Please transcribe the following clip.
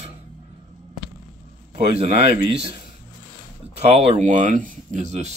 Poison ivies. The taller one is the